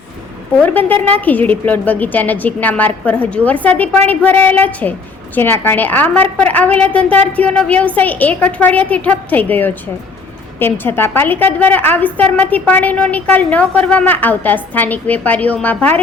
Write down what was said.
પોરબંદરના ખીજડી પ્લોટ બગીચા નજીકના માર્ગ પર હજુ વરસાદી પાણી ભરાયેલા છે, જેના કારણે આ માર્ગ પર આવેલા ધંધાર્થીઓનો વ્યવસાય એક અઠવાડિયાથી ઠપ થઈ ગયો છે. તેમ છતાં પાલિકા દ્વારા આ વિસ્તારમાંથી પાણીનો નિકાલ ન કરવામાં આવતા સ્થાનિક વેપારીઓમાં ભારે